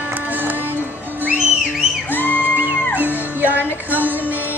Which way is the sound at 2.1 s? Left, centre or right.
Left.